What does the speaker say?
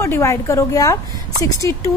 Divide करोगे आप 62।